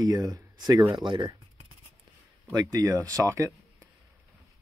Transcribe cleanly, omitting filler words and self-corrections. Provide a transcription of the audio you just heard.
The cigarette lighter, like the socket.